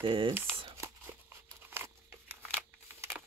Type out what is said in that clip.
this.